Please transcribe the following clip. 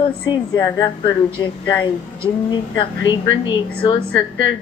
से ज़्यादा प्रोजेक्टाइल, जिनमें तकरीबन 170।